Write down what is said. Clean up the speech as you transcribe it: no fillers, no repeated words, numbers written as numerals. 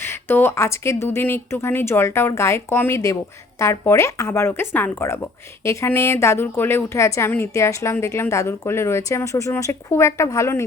তো আজকে দুদিন একটুখানি জলটা ওর গায়ে কমই দেবো, তারপরে আবার ওকে স্নান করাবো। এখানে দাদুর কোলে উঠে আছে, আমি নিতে আসলাম, দেখলাম দাদুর কোলে রয়েছে। আমার শ্বশুরমশাই খুব একটা ভালো।